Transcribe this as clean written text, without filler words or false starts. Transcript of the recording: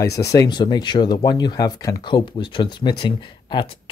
It's the same, so make sure the one you have can cope with transmitting at